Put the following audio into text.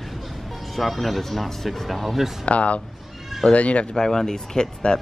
Sharpener that's not $6. Oh. Well, then you'd have to buy one of these kits that